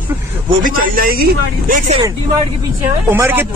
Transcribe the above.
वो भी चल जाएगी। एक सेकंड, डीमार्ट के पीछे है। उमर के।